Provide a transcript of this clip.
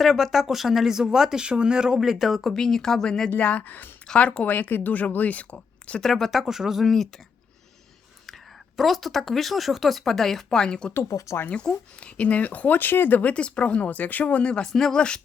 Треба також аналізувати, що вони роблять далекобійні каби не для Харкова, який дуже близько. Це треба також розуміти. Просто так вийшло, що хтось впадає в паніку, тупо в паніку, і не хоче дивитись прогнози. Якщо вони вас не влаштовують,